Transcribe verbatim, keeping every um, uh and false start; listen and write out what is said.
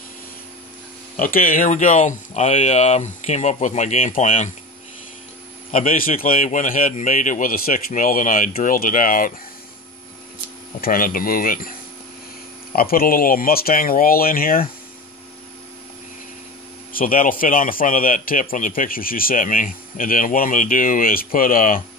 Okay, here we go. I uh, came up with my game plan. I basically went ahead and made it with a six mil, then I drilled it out. I'll try not to move it. I put a little Mustang roll in here. So that'll fit on the front of that tip from the pictures you sent me. And then what I'm gonna do is put a